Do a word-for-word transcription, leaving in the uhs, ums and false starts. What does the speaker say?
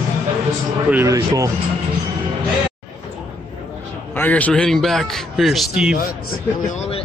Really, really cool. All right, guys, we're heading back. Here's Steve.